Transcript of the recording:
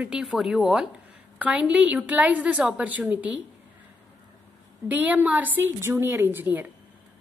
For you all, kindly utilize this opportunity. DMRC Junior Engineer.